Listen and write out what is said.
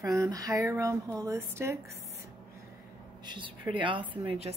From Higher Realm Holistics. She's pretty awesome. I just